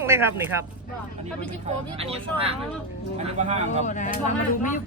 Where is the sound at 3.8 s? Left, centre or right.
Left.